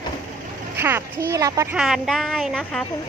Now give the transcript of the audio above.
ผักที่รับประทานได้นะคะเ